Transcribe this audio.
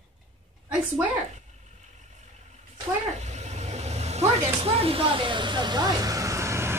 I swear. Swear. Courtney, I swear to God, I'm dying.